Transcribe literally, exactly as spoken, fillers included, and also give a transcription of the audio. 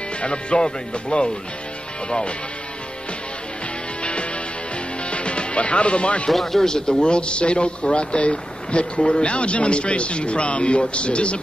And absorbing the blows of Oliver. But how do the martial Directors at the World Seido Karate headquarters. Now a demonstration from New York City. The